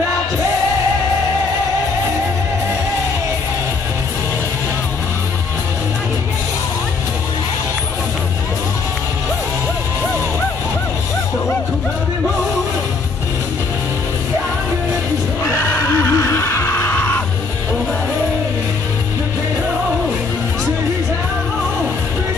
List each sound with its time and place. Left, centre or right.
15.4 s neigh: left